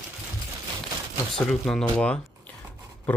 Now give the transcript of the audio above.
Абсолютно нова.